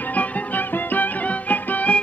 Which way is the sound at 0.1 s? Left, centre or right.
Left.